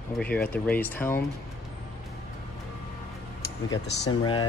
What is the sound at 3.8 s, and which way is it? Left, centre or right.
Speech, left.